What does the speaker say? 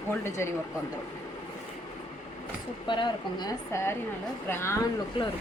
Gold zari work வந்துடும். சூப்பராக இருக்குங்க. சாரீ நல்லா கிராண்ட் லுக்கில் இருக்கும்.